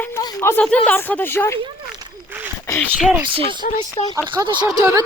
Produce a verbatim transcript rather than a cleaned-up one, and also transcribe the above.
Azat'ın da arkadaşlar. Şerefsiz. Arkadaşlar. Arkadaşlar tövbe.